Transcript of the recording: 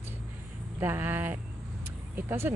that it doesn't